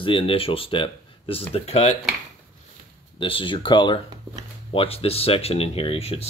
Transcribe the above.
The initial step. This is the cut. This is your color. Watch this section in here. You should